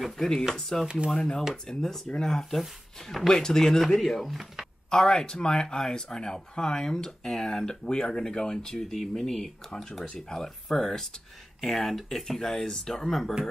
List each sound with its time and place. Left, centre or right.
0.0 s speech: centre
0.8 s speech: centre
1.1 s speech: centre
4.8 s speech: centre